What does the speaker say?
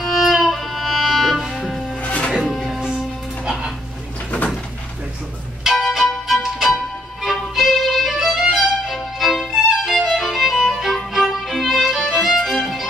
Yes. Thanks a lot.